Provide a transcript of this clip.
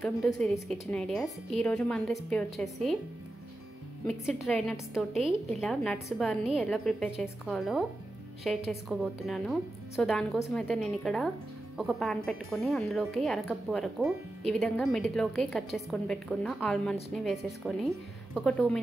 Welcome to Siri's Kitchen Ideas. ఈరోజు మన recipe వచ్చేసి mixed dry nuts తోటి ఇలా నట్స్ బార్ని ఎలా ప్రిపేర్ చేసుకోవాలో షేర్ చేసుకోబోతున్నాను. సో దానికోసం అయితే నేను ఇక్కడ ఒక పాన్ పెట్టుకొని అందులోకి అరకప్పు వరకు ఈ విధంగా మిడిల్లోకి కట్ చేసుకొని పెట్టుకున్న ఆల్మండ్స్ని వేసేసుకొని ఒక 2